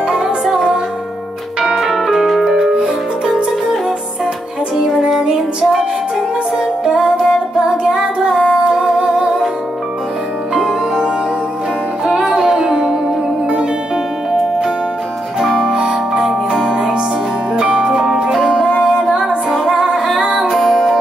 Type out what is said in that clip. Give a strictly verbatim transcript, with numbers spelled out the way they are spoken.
알아서 나 깜짝 놀랐어. 하지만 아닌 척 뒷모습에 대답하게 돼. 음, 음. 알면 알수록 궁금해 너란 사람.